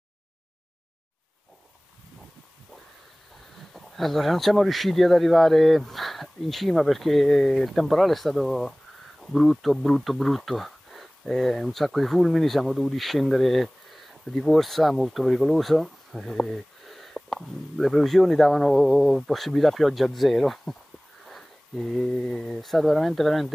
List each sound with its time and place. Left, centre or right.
3.5 s speech: centre